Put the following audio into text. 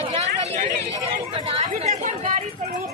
अभी देखो गाड़ी।